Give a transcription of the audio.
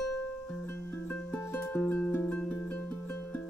(no speech)